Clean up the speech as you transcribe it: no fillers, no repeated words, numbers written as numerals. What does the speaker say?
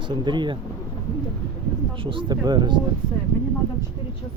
Олександрія, 6 березня. Це, мені треба в 4 часа.